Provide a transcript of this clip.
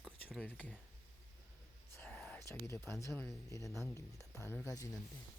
끝으로 이렇게 살짝 이렇게 반성을 이렇게 남깁니다. 반을 가지는데.